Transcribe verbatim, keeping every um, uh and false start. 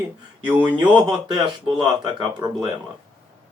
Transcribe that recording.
І у нього теж була така проблема.